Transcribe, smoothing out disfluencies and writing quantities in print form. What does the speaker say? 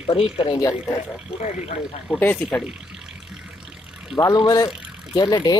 بریک کریندی آسی تھریشر، کٹیسی کھڑی۔ ول اوں ویلے جیلے ڈھیر۔